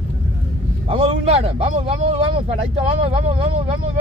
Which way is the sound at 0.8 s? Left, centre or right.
Right.